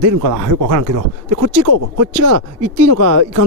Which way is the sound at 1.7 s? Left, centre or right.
Right.